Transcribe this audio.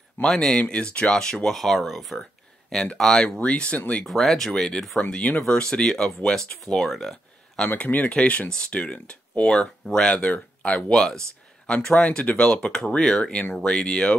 My name is Joshua Harover, and I recently graduated from the University of West Florida. I'm a communications student, or rather, I was. I'm trying to develop a career in radio,